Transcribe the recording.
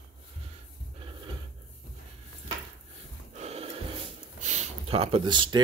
Top of the stairs.